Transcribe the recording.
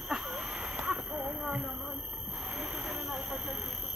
Oo nga naman. Hindi ko sila naipasyal dito.